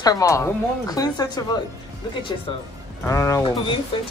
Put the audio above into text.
Her mom. Queen Central. Look at yourself. I don't know. Queen Central.